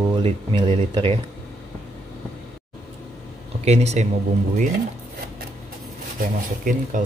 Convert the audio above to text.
ml ya. Oke, ini saya mau bumbuin. Saya masukin kaldu.